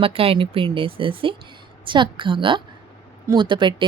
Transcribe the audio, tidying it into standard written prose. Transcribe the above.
నిమ్మకాయని పిండేసేసి చక్కగా మూత పెట్టే.